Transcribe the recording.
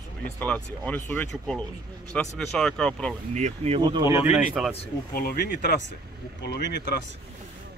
Instalacija. One su već u kolovozu. Šta se dešava kao problem? Nije vodovod jedina instalacija. U polovini trase.